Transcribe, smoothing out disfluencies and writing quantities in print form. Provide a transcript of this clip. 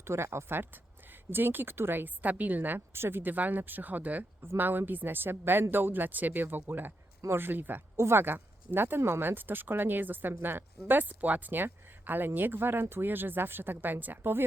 Strukturę ofert, dzięki której stabilne, przewidywalne przychody w małym biznesie będą dla Ciebie w ogóle możliwe. Uwaga! Na ten moment to szkolenie jest dostępne bezpłatnie, ale nie gwarantuję, że zawsze tak będzie. Powiem